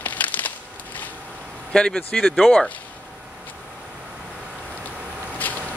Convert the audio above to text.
Can't even see the door.